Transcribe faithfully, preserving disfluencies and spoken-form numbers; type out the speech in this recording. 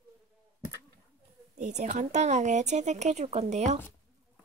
네, 이제 간단하게 채색해줄 건데요.